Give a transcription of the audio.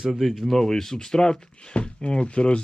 Садити в новий субстрат. От,